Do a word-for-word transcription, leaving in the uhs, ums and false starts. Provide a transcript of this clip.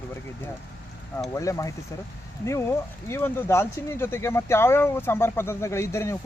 ವರೆಗೆ ಇದೆಯಾ? ಆ, ಒಳ್ಳೆ ಮಾಹಿತಿ ಸರ್. ನೀವು ಈ ಒಂದು ದಾಲ್ಚಿನ್ನಿ ಜೊತೆಗೆ ಮತ್ತೆ ಯಾವ್ಯಾವ ಸಾಂಬಾರ್ ಪದಾರ್ಥಗಳು ಇದ್ದರೆ ನೀವು.